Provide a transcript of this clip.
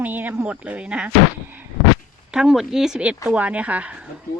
นี้หมดเลยนะคะ ทั้งหมด 21 ตัวเนี่ยค่ะ มันจู